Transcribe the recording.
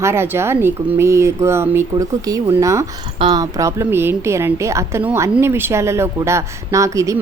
మహారాజా, నీకు మీ కొడుకుకి ఉన్న ప్రాబ్లం ఏంటి అని అంటే అతను అన్ని విషయాలలో కూడా నాకు ఇది.